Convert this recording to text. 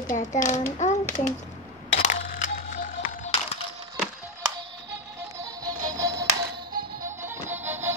Da, und.